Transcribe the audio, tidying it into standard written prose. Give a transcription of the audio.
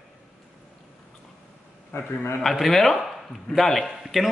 Al primero. ¿Al primero? Dale. ¿Qué